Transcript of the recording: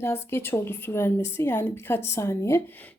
Biraz geç oldu su vermesi, yani birkaç saniye.